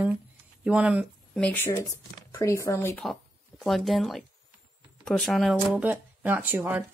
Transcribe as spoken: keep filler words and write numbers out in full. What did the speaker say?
You wanna make sure it's pretty firmly pop plugged in, like push on it a little bit, not too hard.